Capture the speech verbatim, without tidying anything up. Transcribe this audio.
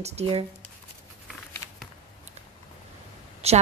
Dear.